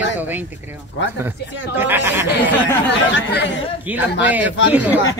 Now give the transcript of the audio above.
120, creo. ¿Cuánto? 120. Kilos, pues, kilos.